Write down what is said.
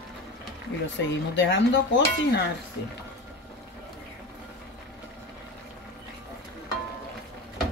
Y lo seguimos dejando cocinarse.